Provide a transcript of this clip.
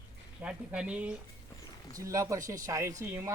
या ठिकाणी जिल्हा परिषद शाळेची इमारत.